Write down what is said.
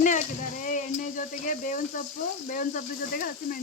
ಎಣ್ಣೆ ಹಾಕಿದ್ದಾರೆ. ಎಣ್ಣೆ ಜೊತೆಗೆ ಬೇವಿನ ಸೊಪ್ಪು, ಬೇವಿನ ಸೊಪ್ಪು ಜೊತೆಗೆ ಹಸಿಮೆಣಸು.